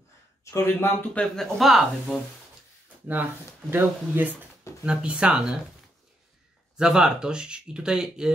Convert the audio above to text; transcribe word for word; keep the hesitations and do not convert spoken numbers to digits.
Aczkolwiek mam tu pewne obawy, bo na pudełku jest napisane zawartość i tutaj.